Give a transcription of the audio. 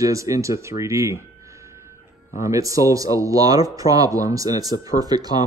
Into 3D. It solves a lot of problems and it's a perfect